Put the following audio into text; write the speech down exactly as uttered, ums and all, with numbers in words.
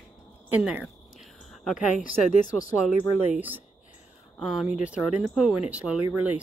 In there. Okay, so this will slowly release. Um, you just throw it in the pool and it slowly releases.